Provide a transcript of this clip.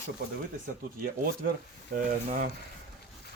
Якщо подивитися, тут є отвір на.